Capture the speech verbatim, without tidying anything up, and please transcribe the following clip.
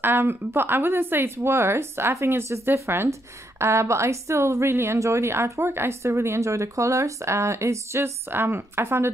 Um, but I wouldn't say it's worse. I think it's just different. Uh, but I still really enjoy the artwork. I still really enjoy the colors. Uh, it's just um, I found it